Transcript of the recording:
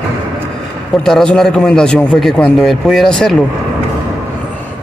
Por tal razón la recomendación fue que cuando él pudiera hacerlo,